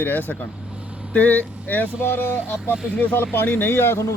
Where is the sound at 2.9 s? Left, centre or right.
Left.